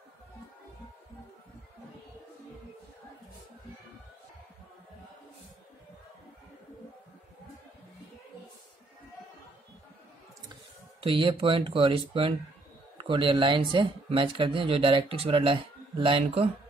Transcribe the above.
तो ये पॉइंट को और इस पॉइंट को ये लाइन से मैच कर दें जो डायरेक्ट्रिक्स वाला लाइन को।